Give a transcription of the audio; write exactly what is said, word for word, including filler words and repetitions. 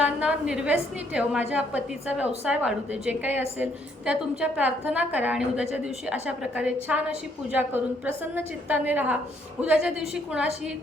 मुलांना निर्व्यसनी ठेव, माझ्या पतीचा व्यवसाय वाढू दे, जे काही असेल त्या तुमच्या प्रार्थना करा आणि उद्याच्या दिवशी अशा प्रकारे छान अशी पूजा करून प्रसन्न चित्ताने राहा. उद्याच्या दिवशी कुणाशीही.